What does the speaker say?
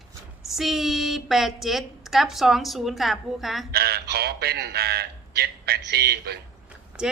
487กับ20ค่ะปู่คะ ขอเป็น784เบิ่ง